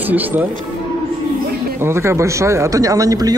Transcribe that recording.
Смешно. Она такая большая, а она не плюет.